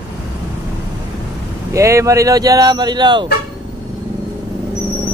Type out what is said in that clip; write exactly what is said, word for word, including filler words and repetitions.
Okay, Marilao dyan ha, Marilao.